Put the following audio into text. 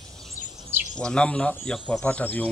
Wa namna ya kuwapata viongozi.